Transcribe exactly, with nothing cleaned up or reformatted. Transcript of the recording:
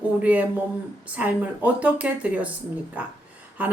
우리의 몸, 삶을 어떻게 드렸습니까?